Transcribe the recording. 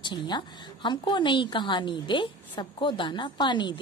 छैया, हमको नई कहानी दे, सबको दाना पानी दे।